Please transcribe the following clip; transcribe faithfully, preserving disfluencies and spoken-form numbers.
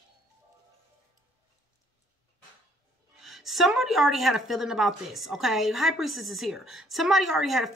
Somebody already had a feeling about this, okay? High Priestess is here. Somebody already had a